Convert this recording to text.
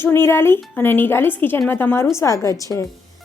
છું નિરાલી અને નિરાલીસ કિચનમાં તમારું સ્વાગત છે.